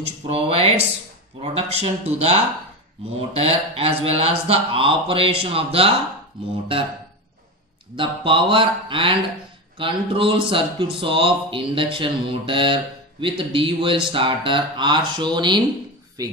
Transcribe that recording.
Which provides protection to the motor as well as the operation of the motor. The power and control circuits of induction motor with DOL starter are shown in figure.